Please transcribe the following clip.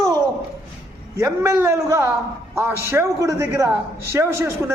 ఎమ్మెల్యేలుగా ఆ సేవకుడి దగ్గర సేవ చేసుకునే.